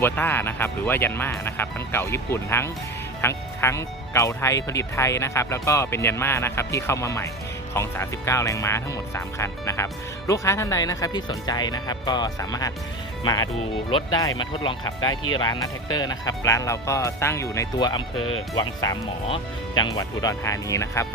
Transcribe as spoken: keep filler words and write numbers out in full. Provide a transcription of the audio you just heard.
โบต้านะครับหรือว่ายันมานะครับทั้งเก่าญี่ปุ่นทั้งทั้งทั้งเก่าไทยผลิตไทยนะครับ แล้วก็เป็นยันมานะครับที่เข้ามาใหม่ของ สามสิบเก้า แรงม้าทั้งหมด สาม คันนะครับ ลูกค้าท่านใดนะครับที่สนใจนะครับก็สามารถมาดูรถได้มาทดลองขับได้ที่ร้านนัทแท็กเตอร์นะครับ ร้านเราก็ตั้งอยู่ในตัวอำเภอวังสามหมอ จังหวัดอุดรธานีนะครับ